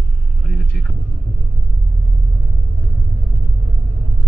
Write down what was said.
Ari ka.